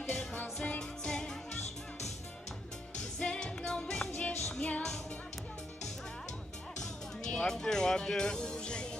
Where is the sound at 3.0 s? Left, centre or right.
Centre.